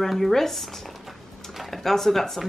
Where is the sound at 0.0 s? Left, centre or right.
Centre.